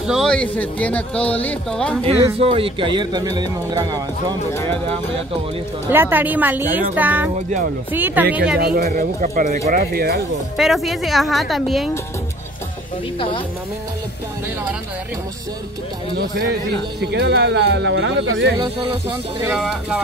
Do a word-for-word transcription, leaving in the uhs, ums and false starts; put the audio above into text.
Y se tiene todo listo, ¿va? Eso, y que ayer también le dimos un gran avanzón, porque ya dejamos ya todo listo, ¿no? La tarima lista. El diablo. Sí, también ya vi. El diablo se rebusca para decorar, fíjate algo. Pero fíjese, ajá, también. Ahorita va. La baranda de arriba. No sé, si, si queda la, la, la baranda está bien. Solo, solo son tres. La, la